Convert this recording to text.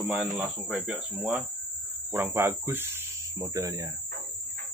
Cuman langsung krepek semua, kurang bagus modelnya.